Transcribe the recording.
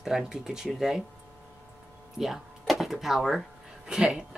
That I'm Pikachu today. Yeah, Pika Power. Okay.